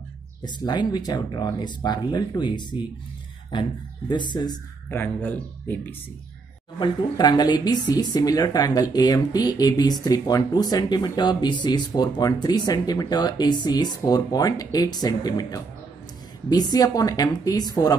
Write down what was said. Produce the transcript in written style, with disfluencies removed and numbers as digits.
This line which I have drawn is parallel to AC, and this is triangle ABC. Example 2, triangle ABC, similar triangle AMT, AB is 3.2 cm, BC is 4.3 cm, AC is 4.8 cm. BC upon MT is 4.